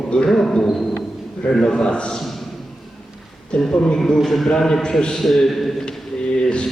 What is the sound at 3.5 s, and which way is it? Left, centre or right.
Speech, left.